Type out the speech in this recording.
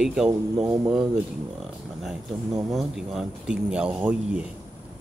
比較 normal 嘅電話，問題都 normal 電話電又可以嘅。